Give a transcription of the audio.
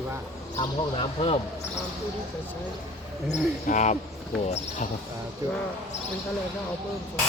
ว่า ทำห้องน้ำเพิ่ม ตามผู้ที่จะใช้ ครับโอ้ครับ ก็เป็นอะไรก็เอาเพิ่ม